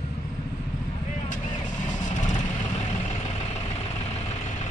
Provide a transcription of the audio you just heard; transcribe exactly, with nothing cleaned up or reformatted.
(no speech)